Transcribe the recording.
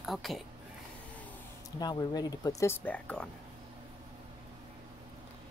Okay, now we're ready to put this back on.